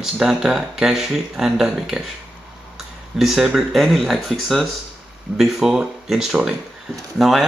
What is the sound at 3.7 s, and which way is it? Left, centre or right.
Speech, centre.